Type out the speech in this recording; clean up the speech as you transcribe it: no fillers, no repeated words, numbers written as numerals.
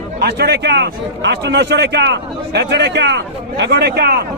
800 টাকা, 800, 900 টাকা, 1000 টাকা, 11 টাকা।